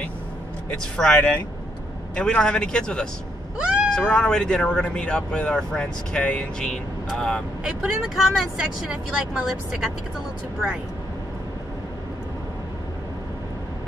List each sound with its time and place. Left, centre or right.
0.7 s speech: centre
7.6 s speech: centre